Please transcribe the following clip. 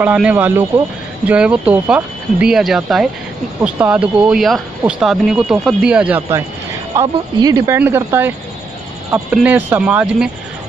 पढ़ाने वालों को जो है वो तोहफ़ा दिया जाता है, उस्ताद को या उस्तादनी को तोहफ़ा दिया जाता है। अब ये डिपेंड करता है अपने समाज में।